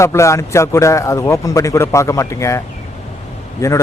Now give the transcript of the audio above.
வாட்ஸ்அப்பில் அனுப்பிச்சா கூட அது ஓப்பன் பண்ணி கூட பார்க்க மாட்டீங்க. என்னோட.